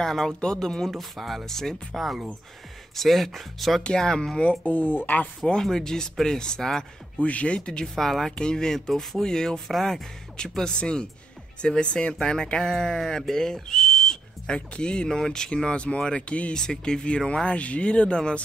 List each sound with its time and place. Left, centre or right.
0.0 s speech: centre
0.9 s speech: centre
3.0 s speech: centre
3.8 s speech: centre
4.4 s speech: left
5.4 s speech: centre
7.2 s speech: left
7.8 s speech: centre